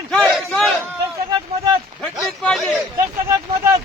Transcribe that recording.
जय किसान. सरसकट मदत भेटलीच पाहिजे. सरसकट मदत.